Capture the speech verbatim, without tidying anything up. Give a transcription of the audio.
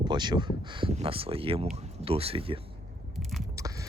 Бачив на своєму досвіді.